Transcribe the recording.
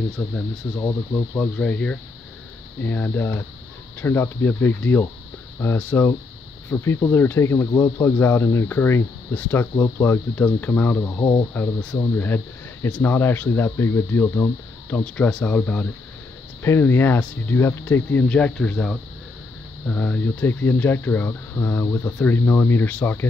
Of them. This is all the glow plugs right here, and turned out to be a big deal. So for people that are taking the glow plugs out and incurring the stuck glow plug that doesn't come out of the hole, out of the cylinder head, it's not actually that big of a deal. Don't stress out about it. It's a pain in the ass. You do have to take the injectors out. You'll take the injector out with a 30 millimeter socket.